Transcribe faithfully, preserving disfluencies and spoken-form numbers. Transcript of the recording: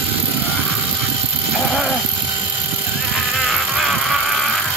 (no speech)